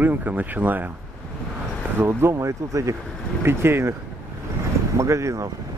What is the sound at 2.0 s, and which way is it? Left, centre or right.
Speech, right.